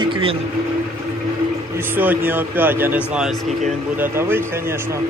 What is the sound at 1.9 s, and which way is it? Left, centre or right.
A man's voice, centre.